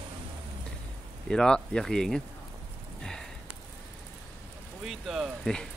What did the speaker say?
Et là, il n'y a rien. Trop vite.